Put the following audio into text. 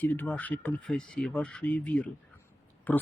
Від вашої конфесії, вашої віри.